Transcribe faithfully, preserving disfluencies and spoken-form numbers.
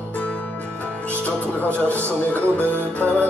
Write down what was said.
Szczupły, chociaż w sumie gruby, pełen.